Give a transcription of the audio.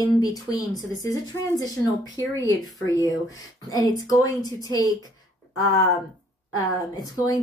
In between. So this is a transitional period for you, and it's going to take